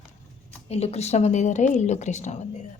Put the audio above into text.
ಇಲ್ಲೂ ಕೃಷ್ಣ ಬಂದಿದ್ದಾರೆ, ಇಲ್ಲೂ ಕೃಷ್ಣ ಬಂದಿದ್ದಾರೆ.